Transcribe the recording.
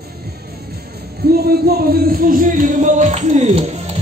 Хлопаем, хлопаем, вы заслужили, вы молодцы!